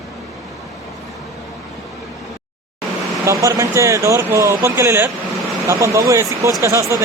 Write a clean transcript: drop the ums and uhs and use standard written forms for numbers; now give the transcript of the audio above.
कंपार्टमेंटचे door open केलेले आहेत. आपण बघू AC coach कसा असतो ते.